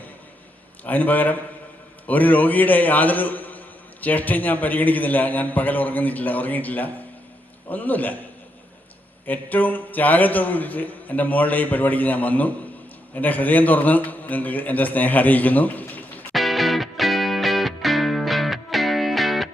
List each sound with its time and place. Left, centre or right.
0.9 s a man's voice: left
9.2 s a man's voice: left
16.3 s music: centre